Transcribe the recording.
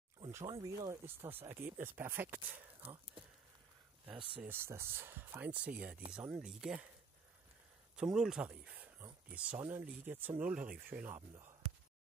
Und schon wieder ist das Ergebnis perfekt. Das ist das Feinste hier, die Sonnenliege zum Nulltarif. Die Sonnenliege zum Nulltarif. Schönen Abend noch.